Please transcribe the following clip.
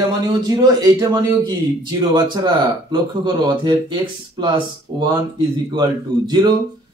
মানেও জিরো, এইটা মানেও কি জিরো। বাচ্চারা লক্ষ্য করো, অতএব x plus 1 is equal to 0।